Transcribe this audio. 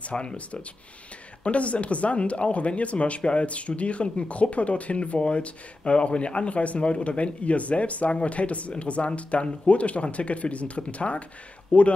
Zahlen müsstet. Und das ist interessant, auch wenn ihr zum Beispiel als Studierendengruppe dorthin wollt, auch wenn ihr anreisen wollt oder wenn ihr selbst sagen wollt, hey, das ist interessant, dann holt euch doch ein Ticket für diesen dritten Tag oder